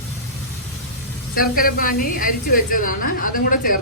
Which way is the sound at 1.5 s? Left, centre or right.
Left.